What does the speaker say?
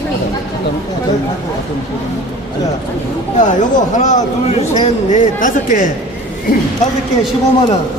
자, 요거 하나, 둘, 셋, 넷, 다섯 개. 다섯 개 15만원.